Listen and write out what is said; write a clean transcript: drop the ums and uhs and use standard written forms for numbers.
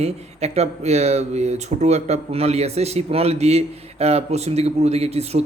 একটা ছোট একটা প্রণালী আছে, সেই প্রণালী দিয়ে পশ্চিম দিকে পূর্ব দিকে একটি স্রোত।